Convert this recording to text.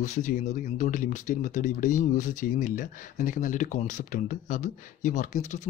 Use ചെയ്യുന്നത്, എന്തുകൊണ്ട് limit state method ഇവിടെയും യൂസ് ചെയ്യുന്നില്ല, അതിനൊക്കെ നല്ലൊരു കോൺസെപ്റ്റ് ഉണ്ട്. അത് ഈ വർക്കിംഗ് സ്ട്രെസ്.